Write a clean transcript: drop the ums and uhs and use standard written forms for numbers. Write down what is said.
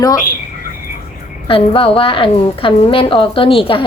เนาะ อันเว้าว่าอันคันแม่นออกตัวนี้ก็